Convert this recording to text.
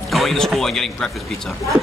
Going to school and getting breakfast pizza.